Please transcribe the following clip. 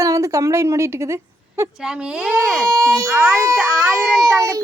நான் வந்து கம்ப்ளைண்ட் பண்ணிட்டு இருக்குது. சாமி, 1000 தங்க.